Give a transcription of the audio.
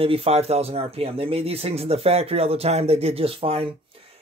Maybe 5,000 RPM. They made these things in the factory all the time. They did just fine.